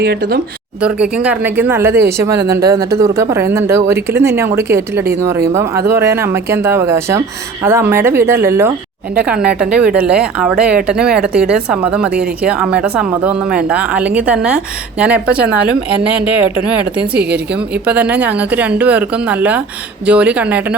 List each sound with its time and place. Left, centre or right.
0.0 s speech: right
0.8 s speech: centre
16.9 s speech: centre